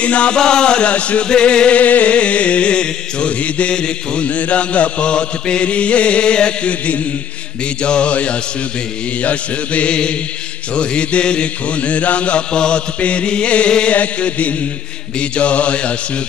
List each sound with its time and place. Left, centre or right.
0.0 s chant: left
1.8 s music: left
4.3 s chant: left
9.2 s music: left
10.7 s chant: left
13.9 s music: left
15.1 s chant: left